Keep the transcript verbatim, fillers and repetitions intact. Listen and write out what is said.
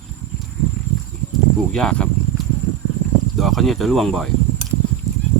ปลูกยากครับ ดอกเขาเนี่ยจะร่วงบ่อย